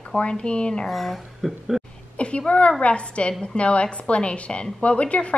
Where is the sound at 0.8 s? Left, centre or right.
Centre.